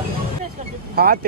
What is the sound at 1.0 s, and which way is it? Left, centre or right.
Speech, right.